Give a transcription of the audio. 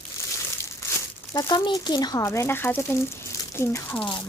แล้วก็มีกลิ่นหอมด้วยนะคะ จะเป็นกลิ่นหอม